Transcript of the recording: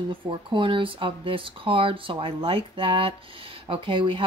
In the four corners of this card, so I like that. Okay, we have